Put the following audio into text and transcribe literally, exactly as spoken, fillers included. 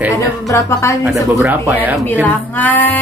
Ada beberapa kali ada beberapa ya, mungkin bilangan.